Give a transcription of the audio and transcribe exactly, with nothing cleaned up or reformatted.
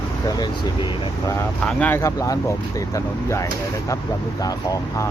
เครื่องเล่นซีดีนะครับหาง่ายครับร้านผมติดถนนใหญ่เลยนะครับลำลูกกาคลองห้า